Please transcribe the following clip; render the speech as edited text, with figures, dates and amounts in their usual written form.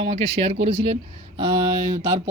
আমাকে শেয়ার করেছিলেন। তারপর।